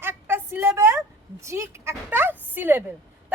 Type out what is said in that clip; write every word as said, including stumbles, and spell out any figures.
একটা সিলেবেল, জিক একটা সিলেবেল।